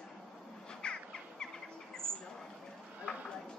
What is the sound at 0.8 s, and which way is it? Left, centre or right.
Music, centre.